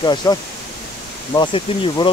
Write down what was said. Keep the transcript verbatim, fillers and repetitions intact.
Arkadaşlar, bahsettiğim gibi buralar